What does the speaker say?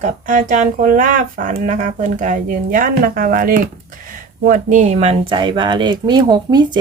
กับอาจารย์คนล่าฝันนะคะ เพิ่นก็ยืนยันนะคะ ว่าเลข งวดนี้มั่นใจว่าเลขมี6มี